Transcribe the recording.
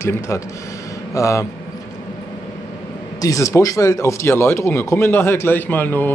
Geklimmt hat. Dieses Boschfeld, auf die Erläuterungen kommen nachher gleich mal noch.